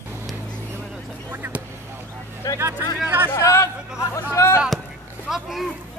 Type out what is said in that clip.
Kapu!